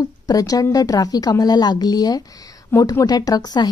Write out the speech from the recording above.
प्रचंड ट्रॅफिक आम्हाला लागली आहे. मोठमोठ्या ट्रक्स आहेत.